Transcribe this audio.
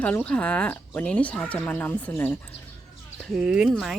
ค่ะลูกค้าวันนี้นิชาจะมานำเสนอ พื้นไม้